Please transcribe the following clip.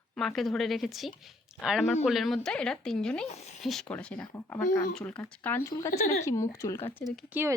মাকে ধরে রেখেছি, আর আমার কোলের মধ্যে এরা তিনজনেই হিস করেছে। দেখো আবার কান চুলকাচ্ছে, কান চুলকাচ্ছে নাকি মুখ চুলকাচ্ছে, দেখি কি হয়েছে।